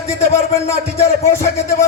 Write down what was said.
দিতে পারবেন না, টিচারের পয়সা খেতে পারবেন।